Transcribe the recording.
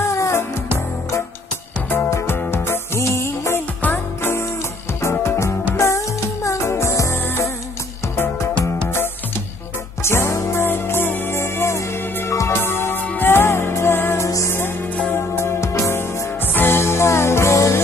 Ingin aku memandang damai gelora berbau satu serta.